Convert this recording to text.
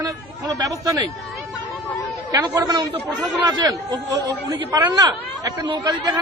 কোনো ব্যবস্থা নেই। কেন করবেন? উনি তো প্রশাসন আছেন, উনি কি পারেন না একটা নৌকা দিতে?